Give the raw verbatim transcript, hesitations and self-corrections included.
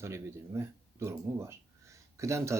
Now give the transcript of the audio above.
Talep edilme durumu var. Kıdem.